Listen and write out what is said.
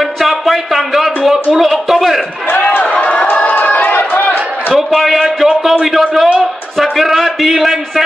Mencapai tanggal 20 Oktober. Supaya Joko Widodo segera dilengserkan.